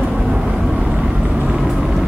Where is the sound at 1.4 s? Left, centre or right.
Centre.